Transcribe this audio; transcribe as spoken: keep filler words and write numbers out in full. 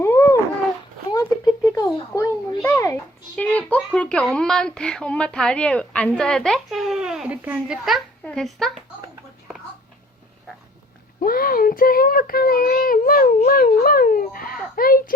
오, 강아지 피피가 웃고 있는데 시리 꼭 그렇게 엄마한테 엄마 다리에 앉아야 돼? 이렇게 앉을까? 됐어? 와, 엄청 행복하네. 왕, 왕, 왕. 아이.